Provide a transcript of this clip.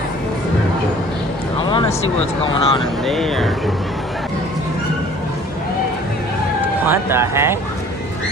I want to see what's going on in there. What the heck?